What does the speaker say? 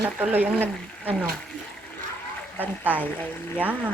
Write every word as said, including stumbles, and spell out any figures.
Na tuloy ang nag, ano, bantay. Ayan.